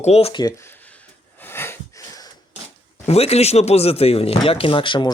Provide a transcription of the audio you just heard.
Ковки. Виключно позитивні. Як інакше можна.